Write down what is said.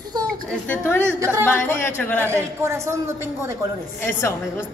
Tú eres Yo traigo vainilla chocolate. El corazón no tengo de colores. Eso, me gusta.